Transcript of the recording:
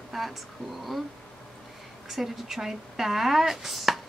That's cool. Excited to try that.